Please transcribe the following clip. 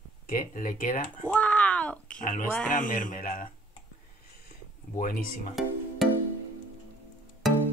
Que le queda ¡Guau! ¡Qué a nuestra guay! Mermelada. Buenísima.